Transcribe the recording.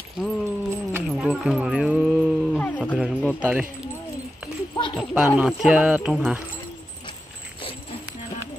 Ô, không có cái mà liu, có cái không có ta đi. Chập ba nó thia trong hả?